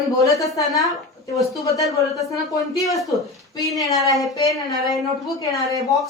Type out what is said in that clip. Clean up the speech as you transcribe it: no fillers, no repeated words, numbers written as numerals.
बोलत असताना, ते वस्तूबद्दल बोलत असताना कोणती वस्तू, पिन येणार आहे, पेन येणार आहे, नोटबुक येणार आहे, बॉक्स.